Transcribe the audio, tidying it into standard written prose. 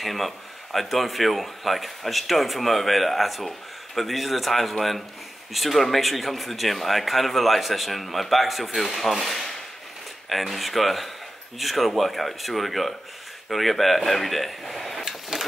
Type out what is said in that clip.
Came up. I don't feel like, I just don't feel motivated at all. But these are the times when you still got to make sure you come to the gym. I had kind of a light session, my back still feels pumped, and you just gotta work out. You still gotta go. You gotta get better every day.